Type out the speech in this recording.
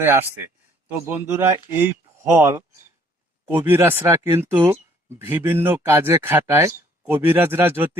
আসছে। তো বন্ধুরা, এই ফল কবিরাজরা কিন্তু বিভিন্ন কাজে খাটায়। কবিরাজরা যদি